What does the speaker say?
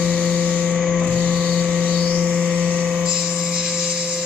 (no speech)